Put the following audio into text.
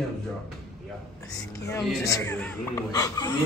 Drop. Yeah. Skims.